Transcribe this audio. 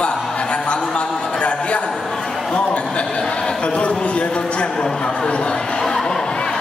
Jangan malu-malu, ada hadiah loh. 哦，很多同学都见过卡夫了。哦。